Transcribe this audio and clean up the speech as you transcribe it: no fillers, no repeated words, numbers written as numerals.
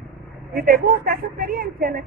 ¿Y te gusta esa experiencia?